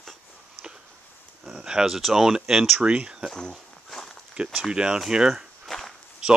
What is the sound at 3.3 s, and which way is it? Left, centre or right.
Walk, centre.